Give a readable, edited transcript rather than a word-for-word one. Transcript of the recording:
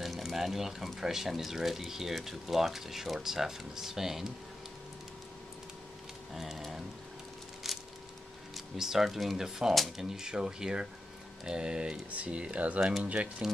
Then a manual compression is ready here to block the short saphenous vein. And we start doing the foam. Can you show here? See, as I'm injecting